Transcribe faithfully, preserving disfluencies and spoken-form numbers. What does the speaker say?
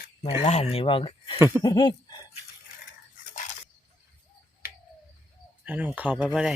ไม่ล้านนี่บอก อันน้องเขาไปบ่ได้